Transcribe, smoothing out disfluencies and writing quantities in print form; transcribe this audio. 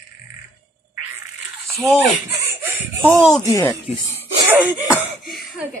Hold. Hold it. You Okay.